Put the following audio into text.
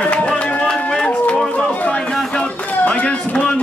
21 wins, 4 of those by knockout against one.